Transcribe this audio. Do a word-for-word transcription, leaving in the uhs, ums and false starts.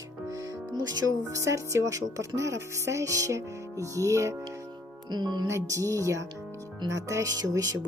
Тому що в серці вашого партнера все ще є надія на те, що ви ще